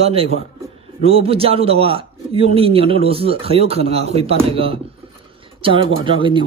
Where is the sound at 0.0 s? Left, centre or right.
Right.